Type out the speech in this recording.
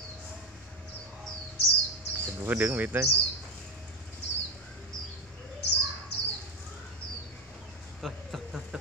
Vừa đứng mít đấy. Thôi, thôi, thôi.